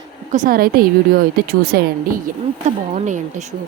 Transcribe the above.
ఒక్కసారి అయితే ఈ వీడియో అయితే చూసేయండి, ఎంత బాగున్నాయి అంటే షూ.